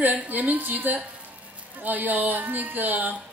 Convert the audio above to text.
人原民局的，有那个。